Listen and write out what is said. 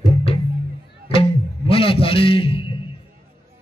Muna tare.